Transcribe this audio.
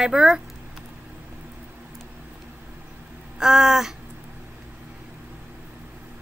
Uh.